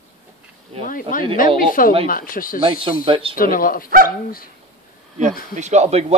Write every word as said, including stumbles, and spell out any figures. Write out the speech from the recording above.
My, my Yeah, I did it all up, memory foam made, mattress has made some bits for it. done a lot of things. Yeah, it's got a big